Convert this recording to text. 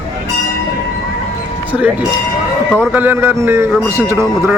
సరే, ఏంటి పవన్ కళ్యాణ్ గారిని విమర్శించడం ముద్రగడ?